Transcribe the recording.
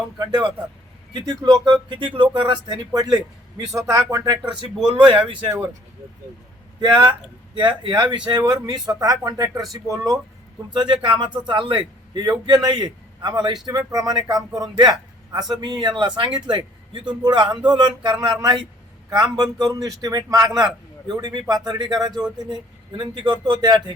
खड्डे होतात. कितीक लोक रस्त्याने पडले. मी स्वतः कॉन्ट्रॅक्टरशी बोललो ह्या विषयावर. त्या त्या ह्या विषयावर मी स्वतः कॉन्ट्रॅक्टरशी बोललो. तुमचं जे कामाचं चाललंय हे योग्य नाहीये, आम्हाला एस्टिमेट प्रमाणे काम करून द्या असं मी यांना सांगितलंय. इथून पुढे आंदोलन करणार नाही, काम बंद करून एस्टिमेट मागणार, एवढी मी पाथर्डीकरांच्या वतीने विनंती करतो. त्या ठिकाणी.